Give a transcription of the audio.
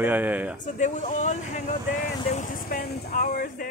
So they would all hang out there and they would just spend hours there.